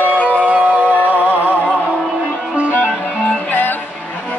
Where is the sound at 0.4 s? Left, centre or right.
Right.